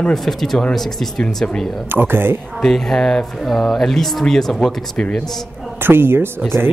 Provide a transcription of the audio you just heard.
150 to 160 students every year. Okay. They have at least 3 years of work experience. 3 years, okay. Yes, at